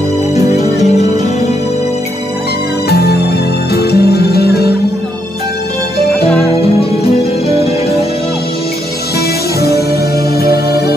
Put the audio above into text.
(no speech)